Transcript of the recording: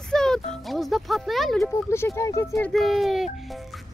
Musun? Ağızda patlayan lollipoplu şeker getirdi.